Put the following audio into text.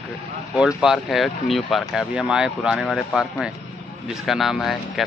Old park है, एक new park है। अभी हम आए पुराने वाले पार्क में जिसका नाम है।